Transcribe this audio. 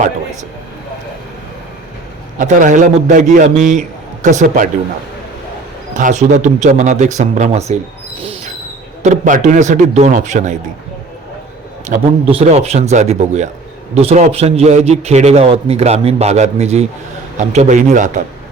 पाठवायचं. आता राहिला मुद्दा की आम्ही कसं पाठवणार, हा सुद्धा तुमच्या मनात एक संभ्रम असेल. तर पाठवण्यासाठी दोन ऑप्शन आहे ती. आपण दुसऱ्या ऑप्शनचा आधी बघूया. दुसरं ऑप्शन जे आहे, जी खेडेगावातनी, ग्रामीण भागातनी जी आमच्या बहिणी राहतात.